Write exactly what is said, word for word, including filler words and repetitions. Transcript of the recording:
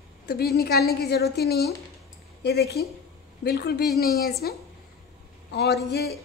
तो बीज निकालने की ज़रूरत ही नहीं है। ये देखिए बिल्कुल बीज नहीं है इसमें। और ये।